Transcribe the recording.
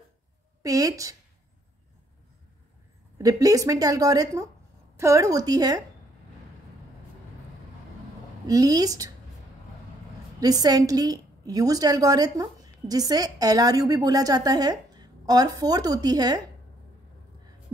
Page replacement algorithm, third होती है least recently used algorithm जिसे LRU भी बोला जाता है, और फोर्थ होती है।